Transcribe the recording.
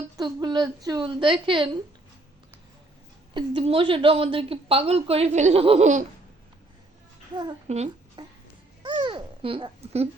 কতগুলো চুল দেখেন, মশাটা আমাদেরকে পাগল করে ফেললো। হুম হুম।